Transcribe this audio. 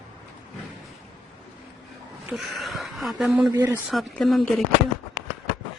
Dur. Ha, ben bunu bir yere sabitlemem gerekiyor.